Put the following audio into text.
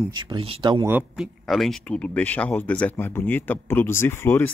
Pra gente dar um up, além de tudo, deixar a rosa do deserto mais bonita, produzir flores.